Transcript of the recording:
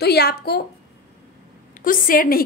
तो ये आपको कुछ शेयर नहीं।